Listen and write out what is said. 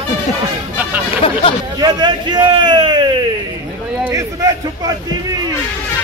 ये देखिए, इसमें छुपा टीवी।